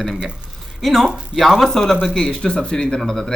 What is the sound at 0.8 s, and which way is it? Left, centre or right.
Speech, centre.